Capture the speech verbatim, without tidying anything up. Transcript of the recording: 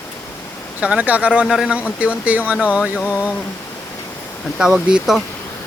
Saka nagkakaroon na rin ng unti-unti yung ano, yung ang tawag dito.